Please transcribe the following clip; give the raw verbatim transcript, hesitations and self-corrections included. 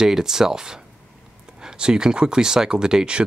Date itself. So you can quickly cycle the date should